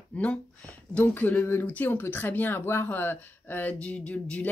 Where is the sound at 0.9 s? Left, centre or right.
Left.